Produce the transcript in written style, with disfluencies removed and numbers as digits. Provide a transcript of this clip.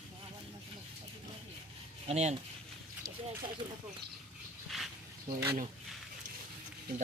Ano yan? Kasi sa asin ako. So, ano.